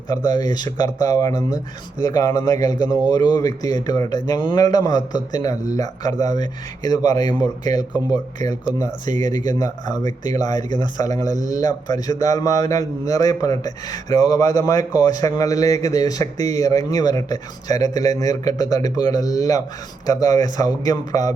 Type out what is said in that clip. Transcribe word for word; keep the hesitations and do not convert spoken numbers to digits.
കർത്താവ് യേശു കർത്താവാണെന്ന് ഇത് കാണുന്ന കേൾക്കുന്ന ഓരോ വ്യക്തി ഏറ്റുപറയട്ടെ. ഞങ്ങളുടെ മഹത്വത്തിനല്ല കർത്താവെ, ഇത് പറയുമ്പോൾ കേൾക്കുമ്പോൾ കേൾക്കുന്ന സ്വീകരിക്കുന്ന ആ വ്യക്തികളായിരിക്കുന്ന സ്ഥലങ്ങളെല്ലാം പരിശുദ്ധാത്മാവിനാൽ നിറയപ്പെടട്ടെ. രോഗബാധിതമായ കോശങ്ങളിലേക്ക് ദൈവശക്തി ഇറങ്ങി വരട്ടെ. ശരീരത്തിലെ നീർക്കെട്ട് തടിപ്പുകളെല്ലാം കർത്താവെ സൗഖ്യം പ്രാപി.